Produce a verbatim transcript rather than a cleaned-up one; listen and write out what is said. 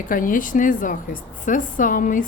Конечний захист — це самий.